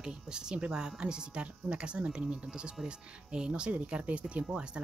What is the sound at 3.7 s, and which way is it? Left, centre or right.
Speech, right.